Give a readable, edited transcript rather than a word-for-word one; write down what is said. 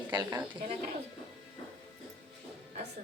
त्याला काय होते? त्याला काय असं.